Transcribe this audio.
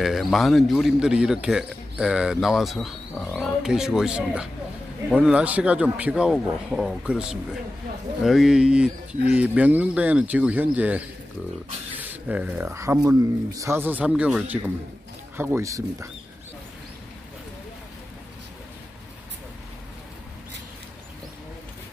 많은 유림들이 이렇게 나와서 계시고 있습니다. 오늘 날씨가 좀 비가 오고 그렇습니다. 여기 이 명륜당에는 지금 현재 한문 사서삼경을 지금 하고 있습니다.